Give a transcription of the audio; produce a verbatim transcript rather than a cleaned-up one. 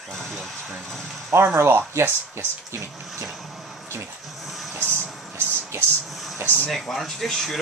Armor lock. Yes, yes. Gimme, gimme, gimme that. Yes, yes, yes, yes. Nick, why don't you just shoot